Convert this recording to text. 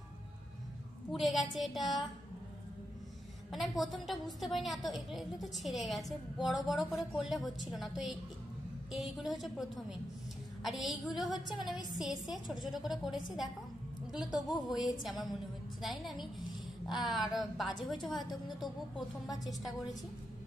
পুড়ে গেছে এটা, মানে আমি প্রথমটা বুঝতে পারিনি এত, এগুলো তো ছেড়ে গেছে, বড় বড় করে করলে হচ্ছিল না। তো এইগুলো হচ্ছে প্রথমে, আর এইগুলো হচ্ছে মানে আমি শেষে ছোট ছোট করে করেছি। দেখো এগুলো তবুও হয়েছে আমার মনে হচ্ছে, তাই না? আমি আর বাজে হয়েছে হয়তো, কিন্তু তবুও প্রথমবার চেষ্টা করেছি।